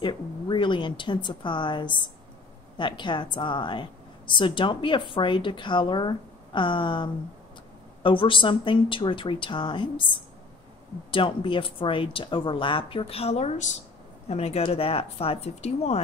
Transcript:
It really intensifies that cat's eye. So don't be afraid to color over something 2 or 3 times. Don't be afraid to overlap your colors. I'm going to go to that 551.